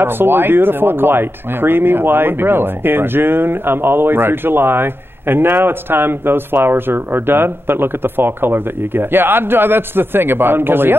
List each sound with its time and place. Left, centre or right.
0.0 s speech: right